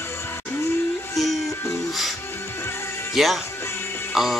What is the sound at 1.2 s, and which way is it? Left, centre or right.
Music, centre.